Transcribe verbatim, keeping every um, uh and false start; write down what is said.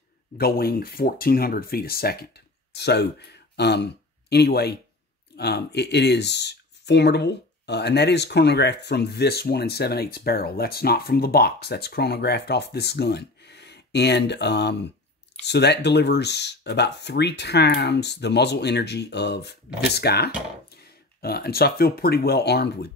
going fourteen hundred feet a second. So um, anyway, um, it, it is formidable. Uh, and that is chronographed from this one and seven eighths barrel. That's not from the box. That's chronographed off this gun. And um, so that delivers about three times the muzzle energy of this guy. Uh, and so I feel pretty well armed with